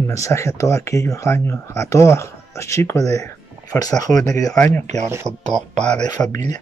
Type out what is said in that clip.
Un mensaje a todos aquellos años, a todos los chicos de Fuerza Joven de aquellos años, que ahora son todos padres de familia.